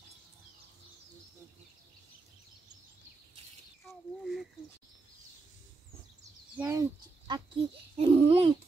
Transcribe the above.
Gente, aqui é muito